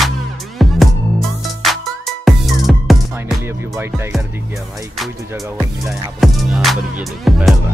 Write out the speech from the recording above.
Finally अभी white tiger दिख गया भाई, कोई तो जगह हुआ मिला यहाँ पर। यहाँ पर ये देखो।